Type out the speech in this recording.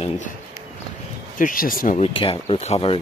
And there's just no recovery.